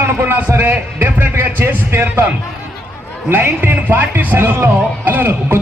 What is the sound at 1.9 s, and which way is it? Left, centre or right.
Speech, right.